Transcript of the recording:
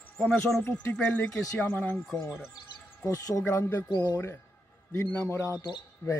Come sono tutti quelli che si amano ancora, col suo grande cuore di innamorato vero.